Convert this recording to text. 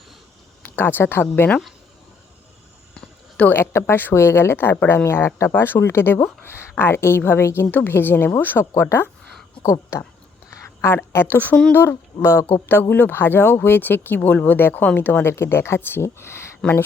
কাঁচা থাকবে না। তো একটা পাশ হয়ে গেলে তারপরে আমি আর একটা পাশ উল্টে দেব। আর এইভাবেই কিন্তু ভেজে নেব সব কটা কোপ্তা। আর এত সুন্দর কোপ্তাগুলো ভাজাও হয়েছে, কি বলবো, দেখো আমি তোমাদেরকে দেখাচ্ছি, মানে।